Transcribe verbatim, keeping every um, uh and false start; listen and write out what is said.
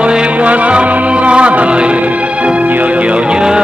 Qua sóng gió đời, chiều chiều nhớ.